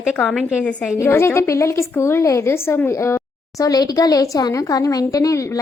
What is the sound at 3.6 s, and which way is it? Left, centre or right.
Speech, left.